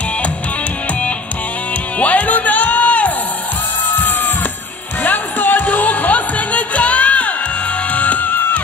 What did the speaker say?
วัยรุ่นเอ้ย ยังโสดอยู่ขอเสียงหน่อยจ้า